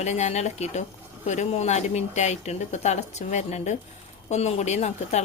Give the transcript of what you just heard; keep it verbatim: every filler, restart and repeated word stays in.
ഞാൻ ഇളക്കിയിട്ട് ഇപ്പോൾ ഒരു മൂന്നാല് മിനിറ്റ് ആയിട്ടുണ്ട്. ഇപ്പോൾ തിളച്ചും വരുന്നുണ്ട്. ഒന്നും കൂടി നമുക്ക്.